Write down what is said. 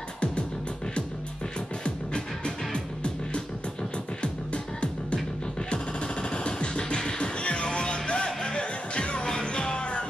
You would think you would learn.